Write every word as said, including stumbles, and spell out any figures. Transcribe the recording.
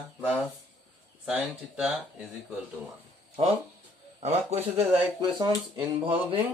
Plus sin theta is equal to one. হ'ল। আমাক কৈছে যে the equations involving.